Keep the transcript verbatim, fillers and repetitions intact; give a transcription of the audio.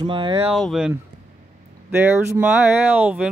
My Alvin. There's my Alvin.